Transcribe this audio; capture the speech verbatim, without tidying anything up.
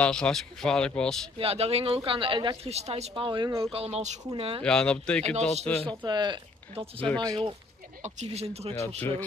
Hartstikke gevaarlijk was. Ja, daar hingen ook aan de elektriciteitspaal hingen ook allemaal schoenen. Ja, en dat betekent dat... En dat is dus eh, dat, eh, dat het zeg maar heel actief is in drugs of zo. Ja, drugs.